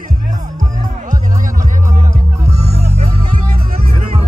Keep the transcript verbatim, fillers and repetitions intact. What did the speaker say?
Viene.